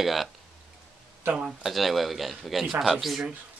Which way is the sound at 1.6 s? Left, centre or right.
Centre.